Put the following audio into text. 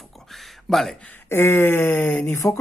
Foco. Vale, ni foco.